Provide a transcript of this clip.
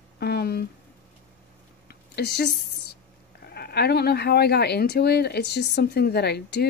It's just, I don't know how I got into it. It's just something that I do.